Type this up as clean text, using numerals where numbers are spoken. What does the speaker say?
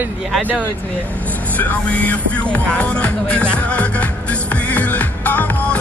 Yeah, I know it's weird. Tell me if you Okay, guys, on the way back. I got this feeling.